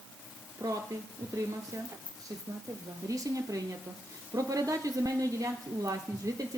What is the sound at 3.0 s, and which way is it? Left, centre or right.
A woman's voice, right.